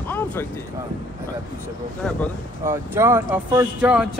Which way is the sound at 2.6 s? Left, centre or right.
Centre.